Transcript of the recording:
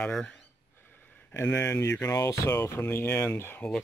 And then you can also, from the end, look.